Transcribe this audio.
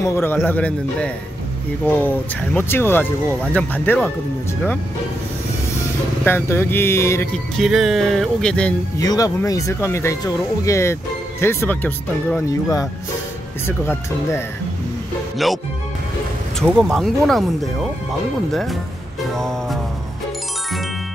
먹으러 갈라 그랬는데 이거 잘못 찍어가지고 완전 반대로 왔거든요 지금. 일단 또 여기 이렇게 길을 오게 된 이유가 분명히 있을 겁니다. 이쪽으로 오게 될 수밖에 없었던 그런 이유가 있을 것 같은데. Nope. 저거 망고나무인데요? 망고인데? 와.